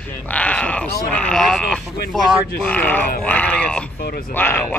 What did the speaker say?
Wow. Oh, and an original Schwinn Wizard just showed up. I gotta get some photos of that.